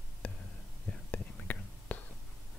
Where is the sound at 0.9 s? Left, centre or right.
Centre.